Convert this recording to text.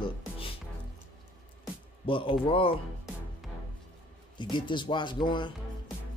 Look. But overall, to get this watch going,